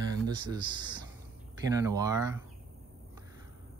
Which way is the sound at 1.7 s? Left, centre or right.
Centre.